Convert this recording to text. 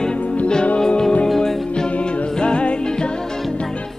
Window and see the light.